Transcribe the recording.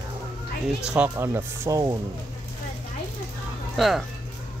You talk on the phone. Huh.